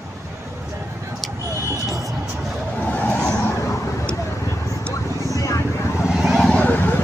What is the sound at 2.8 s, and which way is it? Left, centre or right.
Vehicle, left.